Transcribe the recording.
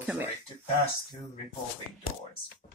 Come here. To pass through revolving doors.